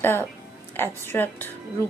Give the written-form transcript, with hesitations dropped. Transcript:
একটা অ্যাবস্ট্রাক্ট রূপ।